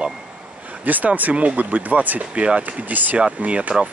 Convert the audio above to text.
Дистанции могут быть 25-50 метров.